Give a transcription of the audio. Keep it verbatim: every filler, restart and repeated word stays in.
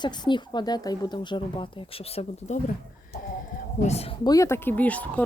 Як сніг впаде, та й будемо вже рубати, якщо все буде добре. Ось. Бо є такі більш.